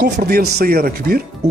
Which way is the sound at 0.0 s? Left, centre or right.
Right.